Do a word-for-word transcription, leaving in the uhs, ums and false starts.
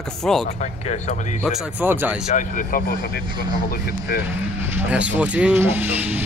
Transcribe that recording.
Like a frog. I think uh, some of these uh, Looks like frog's eyes. Guys with the turbos, I need to go and have a look at. Uh, S fourteen.